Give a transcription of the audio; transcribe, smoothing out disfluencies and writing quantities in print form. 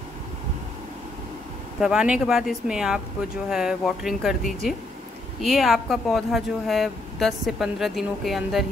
दबाने के बाद इसमें आप जो है वाटरिंग कर दीजिए। ये आपका पौधा जो है 10 से 15 दिनों के अंदर।